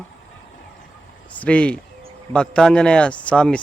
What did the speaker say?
Shri Bhaktanjaneya Swamy.